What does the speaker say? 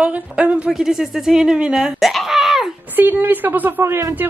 Og jeg må pakke de siste tingene mine. Siden vi skal på safari-eventyr.